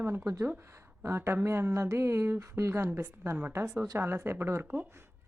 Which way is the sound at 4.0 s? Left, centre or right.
Right.